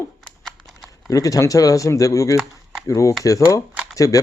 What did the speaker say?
이렇게 장착을 하시면 되고, 여기 이렇게 해서 제가 몇